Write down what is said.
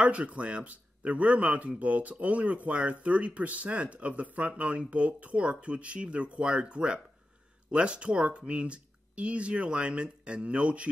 Larger clamps, the rear mounting bolts only require 30% of the front mounting bolt torque to achieve the required grip. Less torque means easier alignment and no cheating.